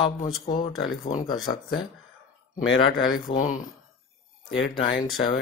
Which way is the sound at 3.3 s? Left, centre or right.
Left.